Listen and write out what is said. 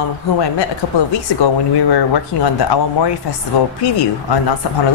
Whom I met a couple of weeks ago when we were working on the Awamori Festival preview on Nonstop Honolulu.